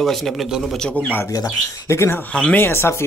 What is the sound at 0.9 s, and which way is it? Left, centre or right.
Speech, left.